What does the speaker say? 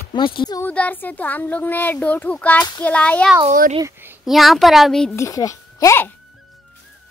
मछली उधर से तो हम लोग ने डोठू काट के लाया और यहाँ पर अभी दिख रहा है।